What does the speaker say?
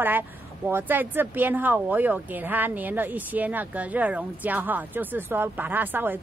来，我在这边哈，我有给它粘了一些那个热熔胶哈，就是说把它稍微。